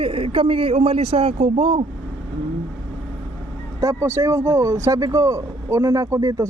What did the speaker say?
Kami umalis sa kubo. Tapos ewan ko, sabi ko, una na ako dito.